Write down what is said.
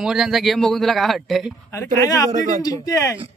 समोरच्यांचा game बघून तुला काय वाटतंय? अरे काय नाही, आपली टीम जिंकते आहे.